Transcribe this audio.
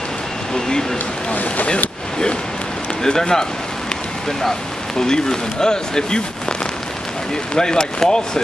Believers on him. Yeah. They're not believers in us. If you, like Paul said.